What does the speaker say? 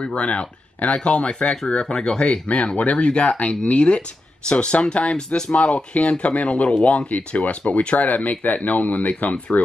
We run out. And I call my factory rep and I go, hey man, whatever you got, I need it. So sometimes this model can come in a little wonky to us, but we try to make that known when they come through.